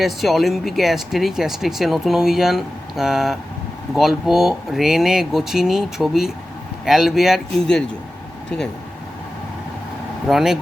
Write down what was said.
আসছে অলিম্পিকে অ্যাস্টেরিক্সের নতুন অভিযান, গল্প রেনে গোচিনি, ছবি অ্যালবেয়ার ইউদেরজো, ঠিক আছে। রনে।